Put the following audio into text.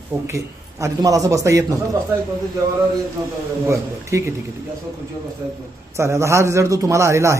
Okay, आधी तुम्हाला असं बसता येत नव्हतं? असं बसता येत नव्हतं, जेवायला येत नव्हतं वगैरे. बरं बरं ठीक आहे, ठीक आहे, ठीक आहे. असं खुर्चीवर बसता येत नव्हतं. चालेल, आता हा रिझल्ट तो तुम्हाला आलेला आहे.